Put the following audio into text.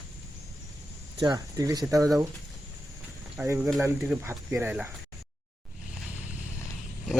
चा तिकडे शेतावर जाऊ. आई वगैरे लागली तिकडे भात पेरायला.